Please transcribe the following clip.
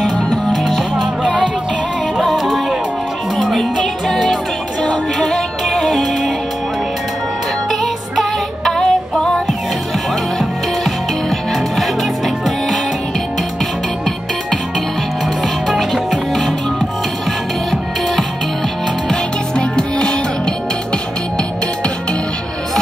너를 향해 갈게 boy. We make me 좀 할게. This time I want you, you, you, like it's magnetic. Super 이끌림, you, you, like it's magnetic.